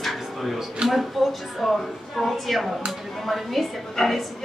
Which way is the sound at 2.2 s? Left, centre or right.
Centre.